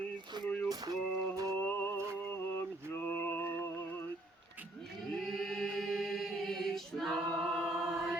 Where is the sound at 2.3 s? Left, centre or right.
Left.